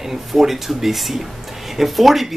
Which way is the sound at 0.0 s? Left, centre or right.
Centre.